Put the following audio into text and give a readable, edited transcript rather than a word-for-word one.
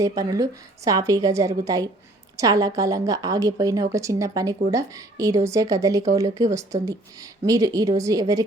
పనులు సాఫీగా జరుగుతాయి. చాలా కాలంగా ఆగిపోయిన ఒక చిన్న పని కూడా ఈరోజే కదలికలోకి వస్తుంది. మీరు ఈరోజు ఎవరికి.